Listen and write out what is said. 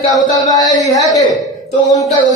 का मुतालबा यही है कि तुम उनका।